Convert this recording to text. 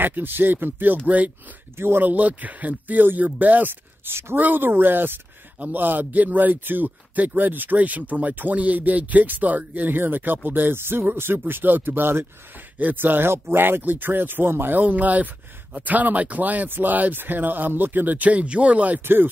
Back in shape and feel great. If you want to look and feel your best, screw the rest. I'm getting ready to take registration for my 28-day kickstart in here in a couple days. Super, super stoked about it. It's helped radically transform my own life, a ton of my clients' lives, and I'm looking to change your life too.